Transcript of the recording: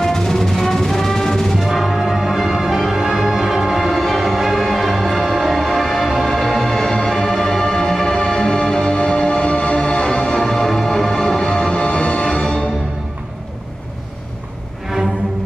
(no speech)